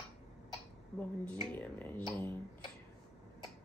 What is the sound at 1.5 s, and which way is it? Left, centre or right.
Speech, centre.